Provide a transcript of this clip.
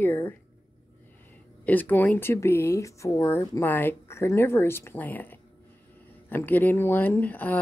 Here is going to be for my carnivorous plant. I'm getting one.